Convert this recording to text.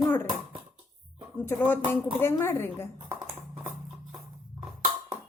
ನೋಡ್ರಿ. ಹಿಂಗೆ ಚಲೋ ಹೊತ್ನಾಗ ಹಿಂಗೆ ಕುಟ್ದಂಗೆ ಮಾಡ್ರಿ ಹಿಂಗೆ.